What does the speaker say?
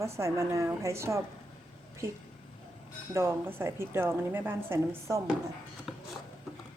ก็ใส่มะนาว ใครชอบ พริก ดองก็ใส่พริกดอง อันนี้แม่บ้านใส่น้ำส้มค่ะ